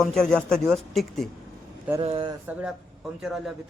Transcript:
Puncture जास्त दिवस टिकते. तर सगळ्या पंक्चरवाल्या.